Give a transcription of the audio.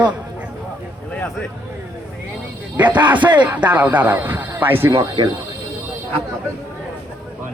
ব্যথা আছে? দাঁড়াও দাঁড়াও, পাইছি মক্কেল।